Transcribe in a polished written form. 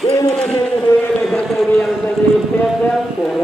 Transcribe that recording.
Det är